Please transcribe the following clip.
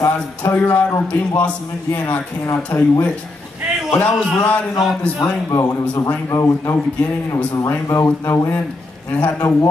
Guys, Telluride or Beanblossom, Indiana, I cannot tell you which. But I was riding on this rainbow, and it was a rainbow with no beginning, and it was a rainbow with no end, and it had no